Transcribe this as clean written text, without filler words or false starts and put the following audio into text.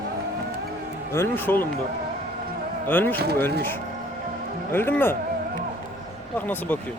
Ölmüş oğlum bu. Ölmüş bu, ölmüş. Öldün mü? Bak nasıl bakıyor.